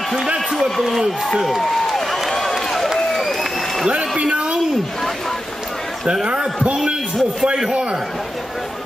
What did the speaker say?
That's who it belongs to. Let it be known that our opponents will fight hard.